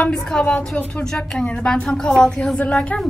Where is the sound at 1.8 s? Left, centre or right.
Centre.